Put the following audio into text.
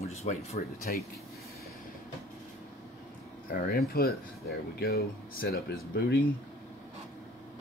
We're just waiting for it to take our input. There we go. Setup is booting.